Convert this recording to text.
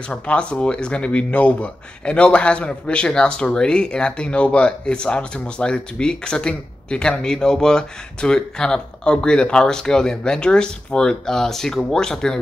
More possible is going to be Nova. And Nova has been officially announced already, and I think Nova is honestly most likely to be, because I think they kind of need Nova to kind of upgrade the power scale of the Avengers for Secret Wars. I think.